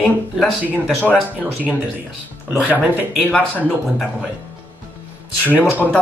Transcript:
En las siguientes horas, en los siguientes días. Lógicamente, el Barça no cuenta con él. Si hubiéramos contado